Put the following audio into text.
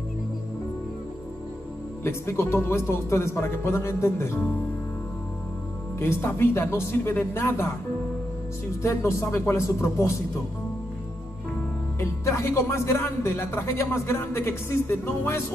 Le explico todo esto a ustedes para que puedan entender que esta vida no sirve de nada si usted no sabe cuál es su propósito. El trágico más grande, la tragedia más grande que existe no es